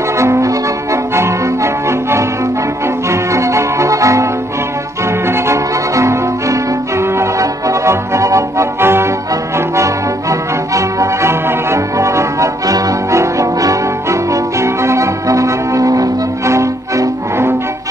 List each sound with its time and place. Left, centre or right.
0.2 s music: right
10.7 s music: right